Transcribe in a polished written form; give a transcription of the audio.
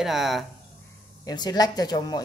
Là em sẽ lách ra cho mọi.